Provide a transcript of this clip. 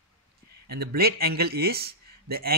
And the blade angle is the